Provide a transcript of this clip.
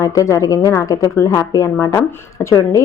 అయితే జరిగింది. నాకైతే ఫుల్ హ్యాపీ అనమాట. చూడండి.